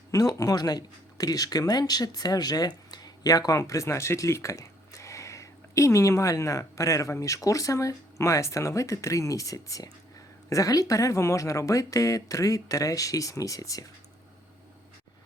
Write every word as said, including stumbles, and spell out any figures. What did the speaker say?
Ну, можна трішки менше, це вже як вам призначить лікар. І мінімальна перерва між курсами має становити три місяці. Взагалі перерву можна робити три-шість місяців.